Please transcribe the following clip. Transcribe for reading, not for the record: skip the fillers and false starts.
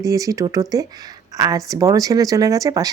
দিয়েছি টোটোতে, আর বড় ছেলে চলে গেছে পাশে।